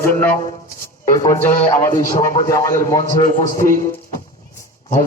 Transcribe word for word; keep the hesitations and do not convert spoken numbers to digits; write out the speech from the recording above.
জন্য এই পর্যায়ে আমাদের সভাপতি আমাদের মঞ্চে উপস্থিত।